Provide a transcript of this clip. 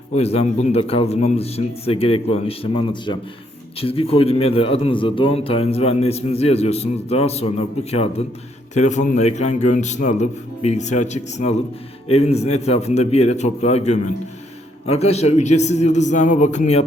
O yüzden bunu da kaldırmamız için size gerekli olan işlemi anlatacağım. Çizgi koyduğum yerde adınızı, doğum tarihinizi ve anne isminizi yazıyorsunuz. Daha sonra bu kağıdın telefonla ekran görüntüsünü alıp, bilgisayar çıktısını alıp evinizin etrafında bir yere toprağa gömün. Arkadaşlar, ücretsiz yıldızname bakımı yap.